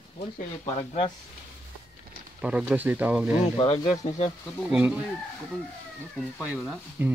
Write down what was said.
Wala siya paragras. Paragras di tawag niya. Paragras ni siya. Katong kumpay ba na?